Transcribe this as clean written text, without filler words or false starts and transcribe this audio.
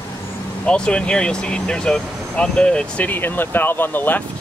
Also in here, you'll see there's on the city inlet valve on the left,